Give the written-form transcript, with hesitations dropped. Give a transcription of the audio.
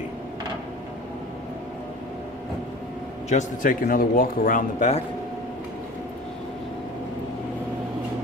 Just to take another walk around the back.